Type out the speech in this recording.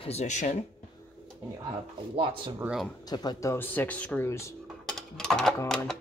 Position, and you'll have lots of room to put those 6 screws back on.